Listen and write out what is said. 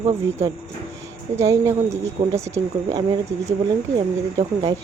বা ভিকার দিই। তো জানি না এখন দিদি কোনটা সেটিং করবে। আমি আরও দিদিকে বললাম কি, আমি যাতে যখন গাড়ি।